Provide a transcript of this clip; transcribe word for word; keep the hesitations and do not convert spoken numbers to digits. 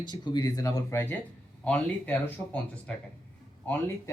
দিচ্ছি খুবই রিজনেবল প্রাইজে, অনলি তেরোশো পঞ্চাশ টাকায়, অনলি।